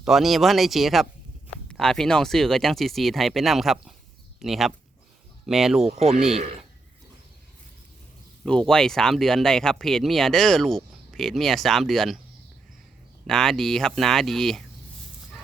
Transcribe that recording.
ตอนนี้บ่ทันได้ฉีดครับ ถ้าพี่น้องซื้อก็จังสิฉีดให้ไปนํครับ นี่ครับ แม่ลูกโคมนี่ ลูกไว้3 เดือนได้ครับ เพศเมียเด้อลูก เพศเมีย3 เดือน หนาดีครับหนาดี